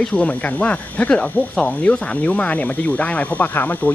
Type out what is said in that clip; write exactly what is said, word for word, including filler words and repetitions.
ชัวร์เหมือนกันว่าถ้าเกิดเอาพวก สอง นิ้ว สาม นิ้วมาเนี่ยมันจะอยู่ได้ไหมเพราะปลาคาร์ฟมันตัว